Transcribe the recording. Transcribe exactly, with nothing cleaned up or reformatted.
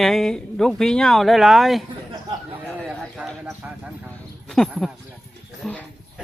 ให้ลูกพี่เหย้าหลายๆ เอออยากมาทานเวลาพาสันเขา